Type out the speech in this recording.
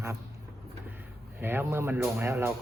ครับ แล้วเมื่อมันลงแล้วเรา